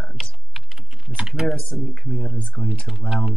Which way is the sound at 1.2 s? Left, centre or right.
Centre.